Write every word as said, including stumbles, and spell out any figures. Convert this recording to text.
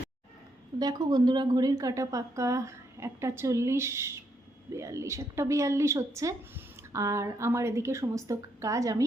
দেখো বন্ধুরা, ঘড়ির কাঁটা পাক্কা একটা চল্লিশ বিয়াল্লিশ, একটা বিয়াল্লিশ হচ্ছে। আর আমার এদিকে সমস্ত কাজ আমি।